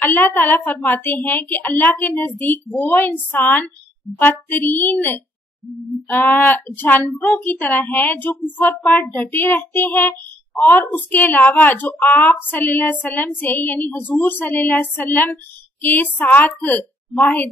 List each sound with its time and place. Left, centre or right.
0.0 s a child's voice: left
6.0 s a child's voice: left